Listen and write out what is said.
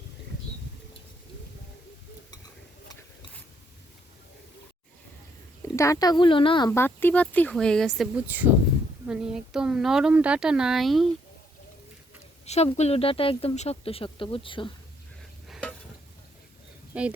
ডাঁটাগুলো না বাত্তি বাত্তি হয়ে গেছে বুঝছো, মানে একদম নরম ডাঁটা নাই, সবগুলো ডাঁটা একদম শক্ত শক্ত বুঝছো। এই।